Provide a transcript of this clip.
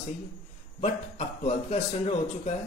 सही है, बट अब 12th का स्टैंडर्ड हो चुका है।